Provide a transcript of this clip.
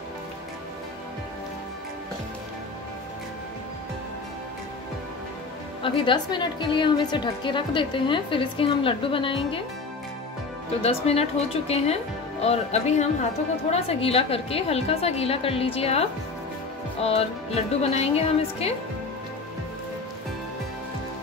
अभी 10 मिनट के लिए हम इसे ढक के रख देते हैं, फिर इसके हम लड्डू बनाएंगे। तो 10 मिनट हो चुके हैं और अभी हम हाथों को थोड़ा सा गीला करके, हल्का सा गीला कर लीजिए आप, और लड्डू बनाएंगे हम इसके।